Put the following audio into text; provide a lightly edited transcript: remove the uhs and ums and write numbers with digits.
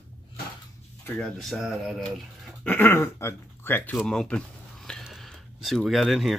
Figure I'd decide I'd crack two of them open. See what we got in here.